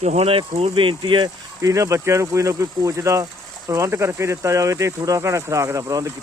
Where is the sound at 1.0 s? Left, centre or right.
Right.